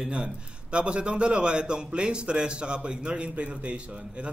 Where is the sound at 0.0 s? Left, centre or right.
Centre.